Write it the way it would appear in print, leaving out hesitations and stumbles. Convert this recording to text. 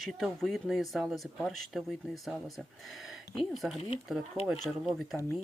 Щитовидної залози, паращитовидної залози. І взагалі додаткове джерело вітамінів.